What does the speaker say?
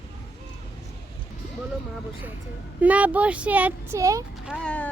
বলো, মা বসে আছে। মা বসে আছে।